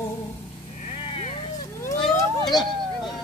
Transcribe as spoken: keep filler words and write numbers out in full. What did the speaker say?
Ay,